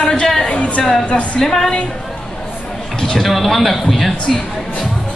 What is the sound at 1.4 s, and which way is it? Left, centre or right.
Speech, centre.